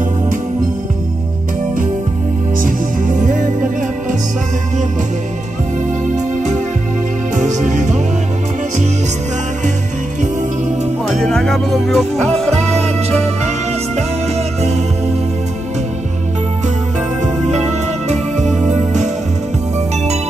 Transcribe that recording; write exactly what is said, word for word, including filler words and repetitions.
Se tutto il tempo che è passato è tempo per poi si ritorna, non esiste niente più. Ma tiene una capa come io fumo. Abbraccia.